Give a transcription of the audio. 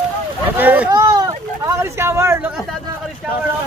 Okay. Oh, mga ka-discover, look at that, mga ka-discover.